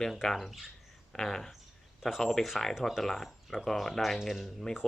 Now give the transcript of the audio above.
เรื่องการ ถ้าเขาเอาไปขายทอดตลาด แล้วก็ได้เงินไม่ครบ